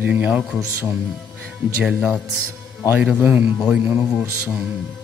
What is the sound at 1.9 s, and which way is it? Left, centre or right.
Speech, centre.